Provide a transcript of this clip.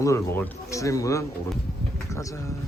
오늘 먹을 7인분은 오른 가자.